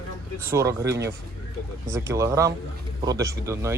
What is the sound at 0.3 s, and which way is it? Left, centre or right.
Speech, centre.